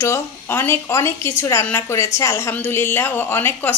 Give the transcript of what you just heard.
অনেক অনেক কিছু রান্না করেছে আলহামদুলিল্লাহ। ও অনেক কষ্ট।